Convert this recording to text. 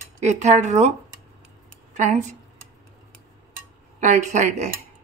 ये third row friends right side है।